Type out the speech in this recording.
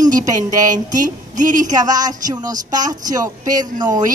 Indipendenti, di ricavarci uno spazio per noi.